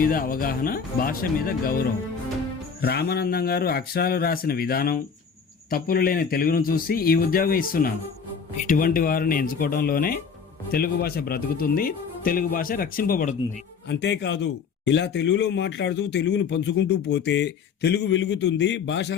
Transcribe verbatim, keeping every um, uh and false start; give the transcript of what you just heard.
మీద అవగాహన, భాష మీద గౌరవం. రామానందం గారు అక్షరాలు రాసిన విధానం, తప్పులు లేని తెలుగును చూసి ఈ ఉద్యోగం ఇస్తున్నాను. ఇటువంటి వారిని ఎంచుకోవడంలోనే తెలుగు భాష బ్రతుకుతుంది, తెలుగు భాష రక్షింపబడుతుంది. అంతేకాదు, ఇలా తెలుగులో మాట్లాడుతూ తెలుగును పంచుకుంటూ పోతే తెలుగు వెలుగుతుంది, భాష.